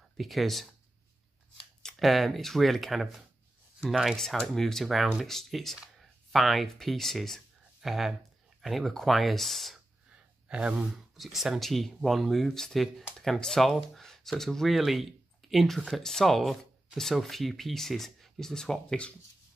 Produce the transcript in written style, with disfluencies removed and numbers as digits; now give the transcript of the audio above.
because it's really kind of nice how it moves around. It's five pieces, and it requires was it 71 moves to kind of solve. So it's a really intricate solve for so few pieces. Just to swap this.